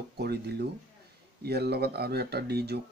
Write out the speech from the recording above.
কৰি দিলোঁ। ইয়াৰ লগত আৰু এটা ডি যোগ।